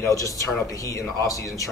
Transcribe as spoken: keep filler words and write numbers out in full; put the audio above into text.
You know, just turn up the heat in the offseason.